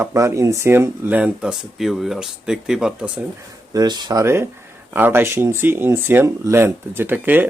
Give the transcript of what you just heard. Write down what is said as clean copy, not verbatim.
আপনার ইনসিএম লেন্থ আছে। প্রিয় ভিউয়ার্স, দেখতেই পারতেছেন যে 28.5 ইঞ্চি ইনসিএম লেন্থ, যেটাকে